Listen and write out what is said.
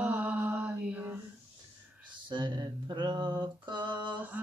Все.